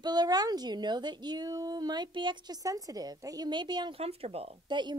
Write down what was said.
People around you know that you might be extra sensitive, that you may be uncomfortable, that you